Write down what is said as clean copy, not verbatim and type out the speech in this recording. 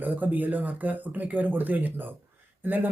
അതൊക്കെ BLOമാർക്ക് ഒട്ടുമിക്കവരും കൊടുത്തു കഴിഞ്ഞിട്ടുണ്ടാവും. എന്നാൽ.